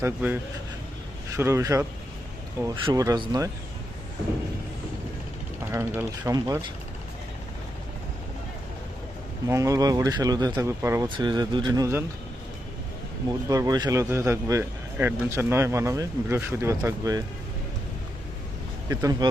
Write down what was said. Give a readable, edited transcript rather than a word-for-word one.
থাকবে সুরভি 7 ও শুভরাজ 9। আগামীকাল সোমবার। মঙ্গলবার বরিশাল উদয় থাকবে পারাবত সিরিজের দুটি নৌযান। বুধবার বরিশাল উদয় থাকবে অ্যাডভেঞ্চার 9 মানামি। বৃহস্পতিবার থাকবে কীর্তনখোলা।